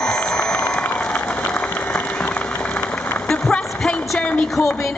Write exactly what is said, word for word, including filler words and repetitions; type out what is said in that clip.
The press paint Jeremy Corbyn.